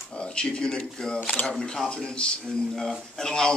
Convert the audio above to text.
Chief Unick for having the confidence and allowing.